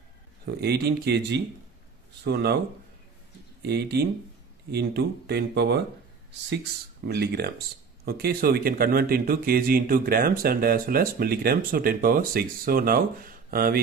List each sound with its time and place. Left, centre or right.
0.5 s speech: right
3.6 s speech: right